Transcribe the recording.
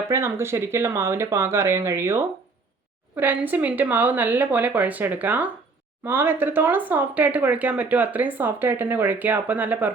അപ്പോഴേ നമുക്ക് ശരിക്കുള്ള മാവിന്റെ പാകം അറിയാൻ കഴിയൂ. ഒരു 5 മിനിറ്റ് മാവ് നല്ല പോലെ കുഴച്ചെടുക്കാം. മാവ് എത്രത്തോളം സോഫ്റ്റായിട്ട് കുഴയ്ക്കാൻ പറ്റുമോ അത്രയും സോഫ്റ്റായിട്ട് തന്നെ കുഴയ്ക്കുക. അപ്പോൾ നല്ല